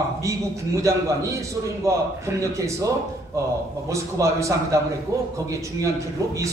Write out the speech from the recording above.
미국 국무장관이 소련과 협력해서 모스크바 외상회담을 했고 거기에 중요한 결로.